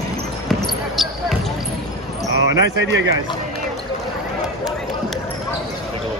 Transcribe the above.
Oh, nice idea, guys.